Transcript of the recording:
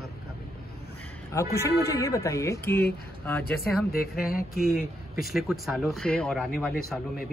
कुशल, मुझे ये बताइए कि जैसे हम देख रहे हैं कि पिछले कुछ सालों से और आने वाले सालों में भी।